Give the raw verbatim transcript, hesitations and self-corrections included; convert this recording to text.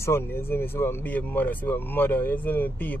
Son, you see me, see what baby mother, see what mother, you see me, people.